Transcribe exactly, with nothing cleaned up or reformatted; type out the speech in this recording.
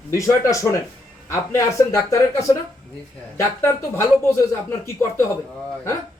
বিষয়টা শোনেন, আপনি আসছেন ডাক্তারের কাছে না? জি স্যার। ডাক্তার তো ভালো বোঝে যে আপনার কি করতে হবে। হয়। হ্যাঁ।